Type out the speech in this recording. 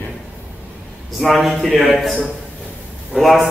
Знание теряется, власть.